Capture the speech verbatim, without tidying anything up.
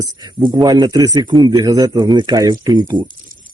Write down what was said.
Буквально три секунди, газета зникає в пеньку.